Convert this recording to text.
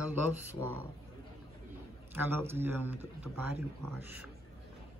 I love Suave. I love the body wash.